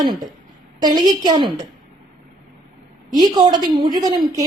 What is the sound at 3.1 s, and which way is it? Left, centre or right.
A woman's voice, centre.